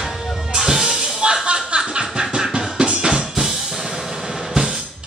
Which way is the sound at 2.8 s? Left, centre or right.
Right.